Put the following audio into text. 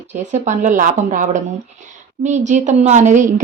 చేసే పనిలో లాభం రావడము, మీ జీతం అనేది.